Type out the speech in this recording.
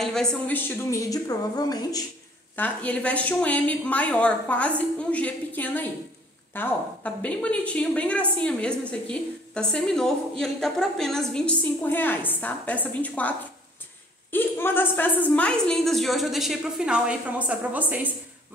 Ele vai ser um vestido midi, provavelmente, tá? E ele veste um M maior, quase um G pequeno aí, tá? Ó, tá bem bonitinho, bem gracinha mesmo esse aqui. Tá seminovo e ele tá por apenas R$ 25, tá? Peça 24. E uma das peças mais lindas de hoje eu deixei pro final aí pra mostrar pra vocês.